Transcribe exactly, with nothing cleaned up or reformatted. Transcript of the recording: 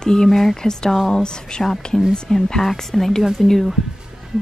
The America's Dolls for Shopkins and packs, and they do have the new